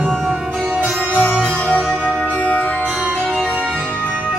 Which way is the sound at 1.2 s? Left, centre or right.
Left.